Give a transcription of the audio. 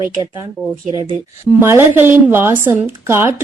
வைக்கத்தான் போகிறது. மலர்களின் வாசம் காற்று.